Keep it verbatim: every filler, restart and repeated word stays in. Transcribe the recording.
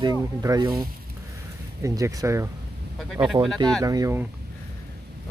Dry yung inject sa'yo. O konti lang yung.